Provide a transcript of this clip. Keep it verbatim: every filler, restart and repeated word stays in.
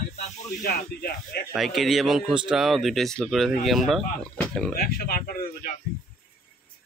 পাইকারি এবং খুচরা দুইটাই সেল করে থাকি আমরা। দেখেন।